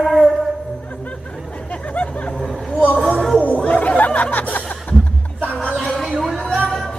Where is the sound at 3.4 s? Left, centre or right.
Left.